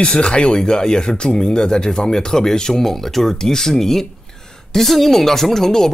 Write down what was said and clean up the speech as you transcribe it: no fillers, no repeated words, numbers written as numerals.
其实还有一个也是著名的，在这方面特别凶猛的，就是迪士尼。迪士尼猛到什么程度？我不。